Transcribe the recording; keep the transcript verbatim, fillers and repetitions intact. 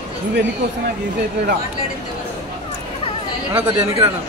నువ్వు ఎన్నికి వస్తే నాకు ఈజీ అవుతుందా అన్న? కొద్దిగా వెనక్కి రానా?